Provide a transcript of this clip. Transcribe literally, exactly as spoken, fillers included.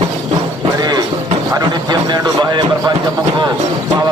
మరి అనునిత్యం నేడు బాహ్య ప్రపంచముకు.